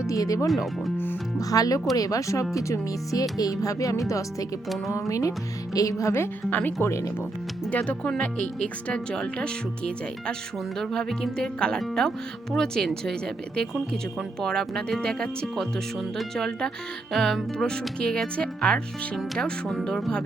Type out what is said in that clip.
দিয়ে দেব লবণ। ভালো করে এবার সব কিছু মিশিয়ে এইভাবে আমি 10 থেকে 15 মিনিট এইভাবে আমি করে নেব, যতক্ষণ না এই এক্সট্রা জলটা শুকিয়ে যায়। আর সুন্দরভাবে কিন্তু এর কালারটাও পুরো চেঞ্জ হয়ে যাবে। দেখুন কিছুক্ষণ পর আপনাদের দেখাচ্ছি কত সুন্দর জলটা পুরো শুকিয়ে গেছে আর শিমটাও সুন্দরভাবে।